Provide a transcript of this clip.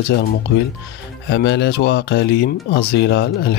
المقبل عمالات وأقاليم أزيلال.